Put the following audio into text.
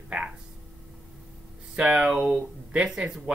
Pass. So this is what.